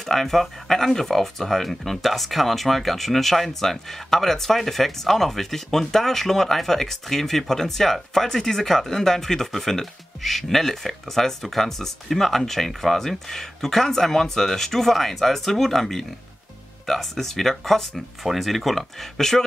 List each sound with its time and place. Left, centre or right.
0.0 s speech: centre